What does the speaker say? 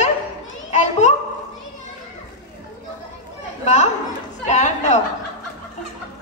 Elbow. Ma'am, stand up.